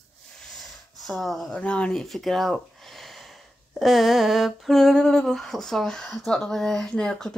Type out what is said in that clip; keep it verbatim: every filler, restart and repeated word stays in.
So now I need to figure out. Uh, sorry, I don't know where the nail clip.